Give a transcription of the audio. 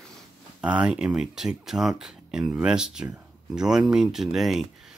I am a TikTok investor. Join me today.